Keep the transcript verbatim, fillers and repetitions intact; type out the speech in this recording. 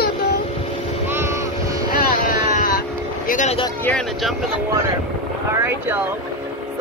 Ah, you're gonna go. You're gonna jump in the water. All right, y'all.